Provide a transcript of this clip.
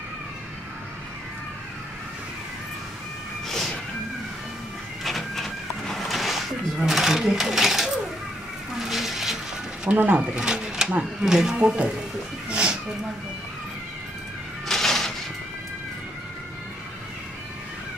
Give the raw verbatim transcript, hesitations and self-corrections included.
ஒன்று ஒன்றா ஊற்றிக்கலாம். அம்மா, இதை போட்டு.